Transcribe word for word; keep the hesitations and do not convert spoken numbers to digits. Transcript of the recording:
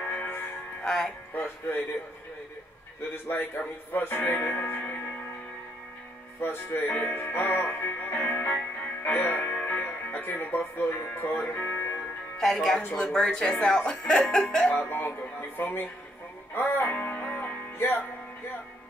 Alright. Frustrated. So this life got me frustrated. Frustrated. Uh, yeah. I came to Buffalo to record it. Patty got his little bird chest out. A lot longer. You feel me? Uh, yeah. Yeah.